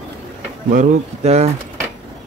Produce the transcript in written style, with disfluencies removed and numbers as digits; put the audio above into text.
Baru kita